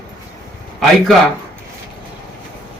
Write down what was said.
ऐका.